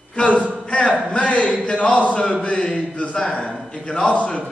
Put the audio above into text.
Because half-made can also be designed. It can also